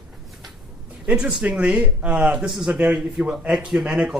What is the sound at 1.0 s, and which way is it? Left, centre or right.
Speech, centre.